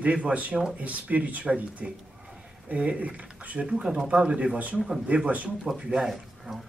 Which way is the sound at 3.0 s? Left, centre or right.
Right.